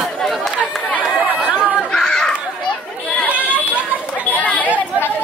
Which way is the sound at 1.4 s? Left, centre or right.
Right.